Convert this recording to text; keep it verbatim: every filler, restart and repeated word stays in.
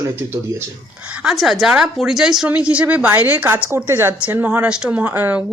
নেতৃত্ব দিয়েছে। আচ্ছা, যারা পরিযায়ী শ্রমিক হিসেবে বাইরে কাজ করতে যাচ্ছেন মহারাষ্ট্র, মহা- আহ,